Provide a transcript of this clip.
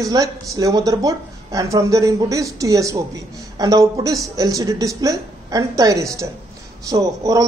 Is like slave motherboard, and from their input is TSOP and the output is LCD display and thyristor. So overall